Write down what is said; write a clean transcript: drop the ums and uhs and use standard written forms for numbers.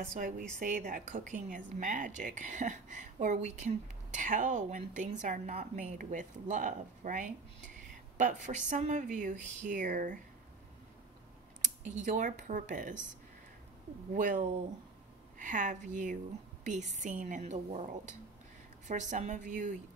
That's why we say that cooking is magic, or we can tell when things are not made with love, right? But for some of you here, your purpose will have you be seen in the world. For some of you,